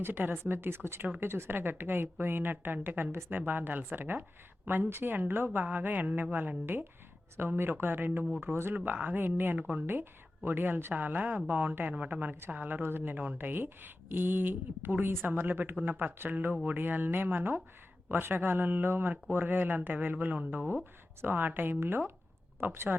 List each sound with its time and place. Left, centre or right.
0.0 s a woman's voice: right
7.3 s a woman's voice: right
9.6 s speech: right
9.8 s a woman's voice: right
22.9 s speech: centre